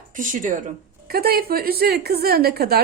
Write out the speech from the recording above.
pişiriyorum. Kadayıfı üzeri kızarana kadar.